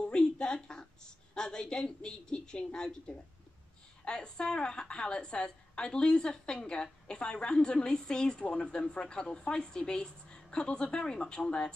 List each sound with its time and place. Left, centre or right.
0.4 s a woman's voice: centre